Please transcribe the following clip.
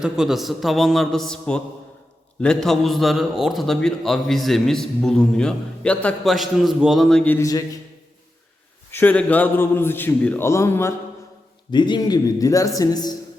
Yatak odası, tavanlarda spot, led havuzları, ortada bir avizemiz bulunuyor. Yatak başlığınız bu alana gelecek. Şöyle gardırobunuz için bir alan var. Dediğim gibi dilerseniz.